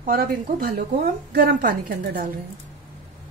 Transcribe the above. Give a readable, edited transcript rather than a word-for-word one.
और अब इनको भल्लों को हम गर्म पानी के अंदर डाल रहे हैं।